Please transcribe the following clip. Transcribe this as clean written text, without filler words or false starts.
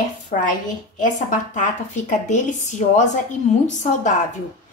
Air fryer, essa batata fica deliciosa e muito saudável.